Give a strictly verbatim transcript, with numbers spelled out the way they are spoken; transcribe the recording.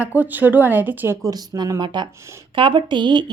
మనకు చెడు అనేది చేకూరుస్తుంది అన్నమాట. కాబట్టి.